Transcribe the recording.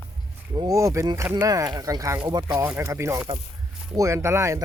โอ้เป็นคันหน้าข้างๆอบตนะครับ พี่น้องครับโอ้ยอันตราย